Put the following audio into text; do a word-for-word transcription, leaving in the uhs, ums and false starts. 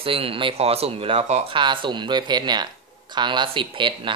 ซึ่งไม่พอสุ่มอยู่แล้วเพราะค่าสุ่มด้วยเพชรเนี่ยครั้งละสิบเพชรนะ